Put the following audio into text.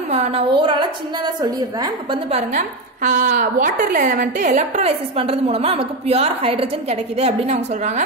நான் ஓவராலாக சின்னதாக சொல்லிடுறேன். இப்போ வந்து பாருங்க, வாட்டரில் வந்துட்டு எலக்ட்ரோலைசிஸ் பண்ணுறது மூலமாக நமக்கு பியூர் ஹைட்ரஜன் கிடைக்குது அப்படின்னு அவங்க சொல்கிறாங்க.